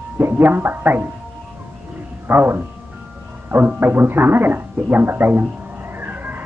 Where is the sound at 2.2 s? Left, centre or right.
Right.